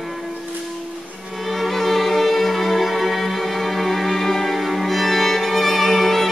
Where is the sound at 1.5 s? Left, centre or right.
Centre.